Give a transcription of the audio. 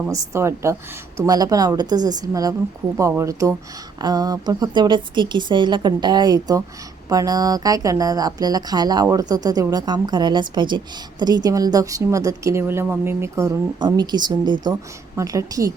मस्त वाटतं. तुम्हाला पण आवडतच असेल, मला पण खूप आवडतो. पण फक्त एवढंच की किसायला कंटाळा येतो, पण काय करणार, आपल्याला खायला आवडतं तर तेवढं काम करायलाच पाहिजे. तरी इथे मला दक्षने मदत केली, बोललं मम्मी मी किसून देतो. म्हटलं ठीक.